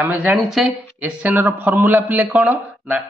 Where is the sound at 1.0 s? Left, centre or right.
Centre.